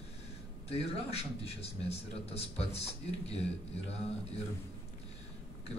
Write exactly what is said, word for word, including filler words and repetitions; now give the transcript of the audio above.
Tai ir rašant iš esmės yra tas pats irgi yra ir kai.